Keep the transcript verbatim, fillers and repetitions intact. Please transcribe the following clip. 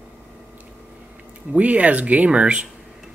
We as gamers